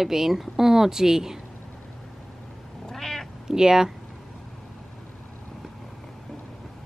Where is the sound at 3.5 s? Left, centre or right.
Centre.